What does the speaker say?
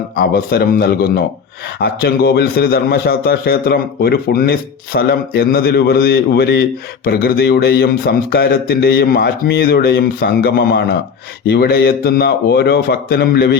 അവസരം നൽകുന്നു. അച്ചൻകോവിൽ ശ്രീ ധർമ്മശാസ്താ ക്ഷേത്രം ഒരു പുണ്യസ്ഥലം എന്നതിലുപരി പ്രകൃതിയുടെയും സംസ്കാരത്തിന്റെയും ആത്മീയതയുടെയും സംഗമമാണ്. ഇവിടെ എത്തുന്ന ഓരോ ഭക്തനും.